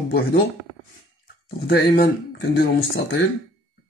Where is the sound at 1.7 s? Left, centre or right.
Left.